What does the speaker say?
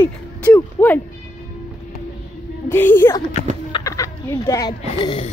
3, 2, 1. You're dead.